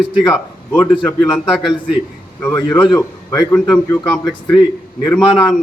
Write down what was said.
సమిష్టిగా బోర్డు సభ్యులంతా కలిసి ఈరోజు వైకుంఠం క్యూ కాంప్లెక్స్ 3 నిర్మాణం.